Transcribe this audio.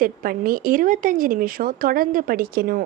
Set பண்ணி 25 நிமிஷம் தொடர்ந்து படிக்கணும்.